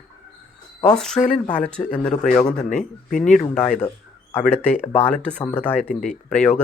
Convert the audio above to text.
Australian ballot എന്നൊരു പ്രയോഗം തന്നെ പിന്നീടുണ്ടായത് അവിടത്തെ ബാലറ്റ് സമ്പ്രദായത്തിന്റെ പ്രയോഗ.